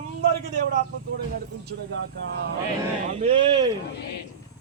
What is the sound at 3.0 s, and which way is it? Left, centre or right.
Speech, right.